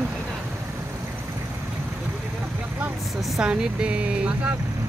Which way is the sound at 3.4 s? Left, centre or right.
Centre.